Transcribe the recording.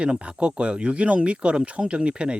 는 바꿨고요. 유기농 밑거름 총정리편에.